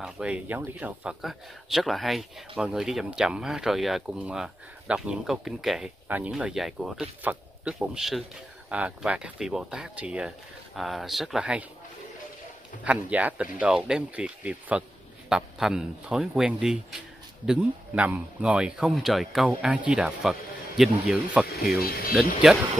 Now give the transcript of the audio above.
Về giáo lý đạo Phật á, rất là hay. Mọi người đi chậm chậm á, rồi cùng đọc những câu kinh kệ, những lời dạy của Đức Phật, Đức Bổn Sư và các vị Bồ Tát thì rất là hay. Hành giả tịnh độ đem việc niệm Phật tập thành thói quen đi, đứng nằm ngồi không rời câu A Di Đà Phật, gìn giữ Phật hiệu đến chết.